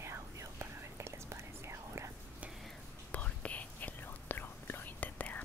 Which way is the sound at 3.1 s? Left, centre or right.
Left.